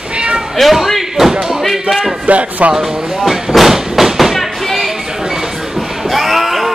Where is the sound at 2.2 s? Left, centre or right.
Right.